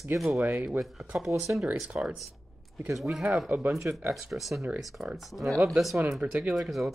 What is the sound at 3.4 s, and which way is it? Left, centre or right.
Speech, right.